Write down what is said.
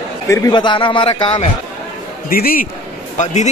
फिर भी बताना हमारा काम है। दीदी दीदी।